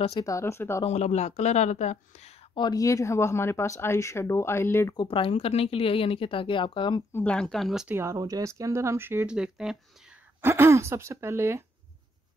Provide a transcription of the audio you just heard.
सितारों सितारों वाला ब्लैक कलर आ जाता है। और ये जो है वो हमारे पास eye shadow eyelid को प्राइम करने के लिए है, यानी कि ताकि आपका ब्लैंक कैनवस तैयार हो जाए। इसके अंदर हम शेड्स देखते हैं। सबसे पहले।